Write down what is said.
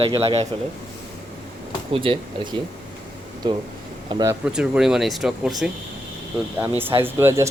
আগে লাগায় ফেলে খুঁজে আর কি। তো আমরা প্রচুর পরিমাণে স্টক করছি। তো আমি সাইজগুলো জাস্ট।